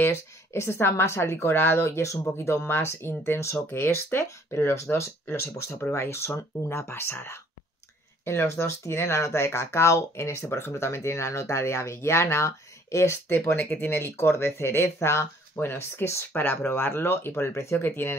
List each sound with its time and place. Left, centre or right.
0.0 s a woman's voice: left
13.3 s a woman's voice: left